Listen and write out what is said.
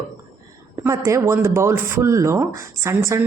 ಮತ್ತು ಒಂದು bowl full ಸಣ್ಣ ಸಣ್ಣ.